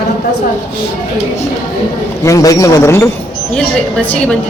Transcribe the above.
ತಾಸು ಆತು. ಹೆಂಗೆ ಬೈಕ್ ಮ್ಯಾಗ ಬಂದ್ರೇನ್ರಿ? ಇಲ್ರಿ, ಬಸ್ಸಿಗೆ ಬಂದಿದ್ವಿ.